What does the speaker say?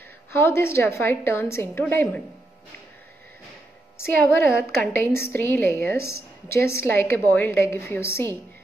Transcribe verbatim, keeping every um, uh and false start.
How this graphite turns into diamond? See, our earth contains three layers, just like a boiled egg if you see.